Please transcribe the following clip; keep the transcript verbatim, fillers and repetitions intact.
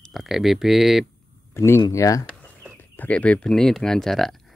Pakai B B bening ya, pakai B B bening dengan jarak.